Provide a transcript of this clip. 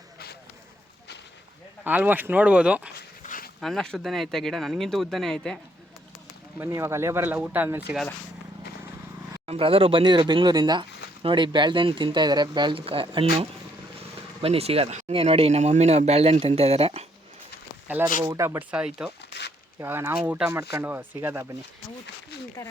Almost ನೋಡ್ಬೋದು, ನನ್ನಷ್ಟು ಉದ್ದನೇ ಐತೆ ಗಿಡ, ನನಗಿಂತೂ ಉದ್ದನೇ ಐತೆ. ಬನ್ನಿ, ಇವಾಗ ಲೇಬರೆಲ್ಲ ಊಟ ಆದಮೇಲೆ ಸಿಗೋದ. ನಮ್ಮ ಬ್ರದರು ಬಂದಿದ್ದರು ಬೆಂಗಳೂರಿಂದ. ನೋಡಿ, ಬ್ಯಾಳ್ದಣ್ಣು ತಿಂತಾ ಇದ್ದಾರೆ, ಬ್ಯಾಳ್ದ ಹಣ್ಣು. ಬನ್ನಿ, ಸಿಗೋದ. ಹಂಗೆ ನೋಡಿ, ನಮ್ಮ ಮಮ್ಮಿನೂ ಬ್ಯಾಳ್ದಣ್ಣು ತಿಂತಾ ಇದ್ದಾರೆ. ಎಲ್ಲರಿಗೂ ಊಟ ಬಡ್ಸಾಯಿತು. ಇವಾಗ ನಾವು ಊಟ ಮಾಡ್ಕೊಂಡು ಸಿಗೋದ ಬನ್ನಿ.